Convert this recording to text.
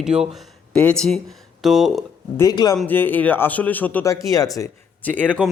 Video পেয়েছি। তো দেখলাম যে এর আসলে সত্যতা কী আছে, যে এরকম।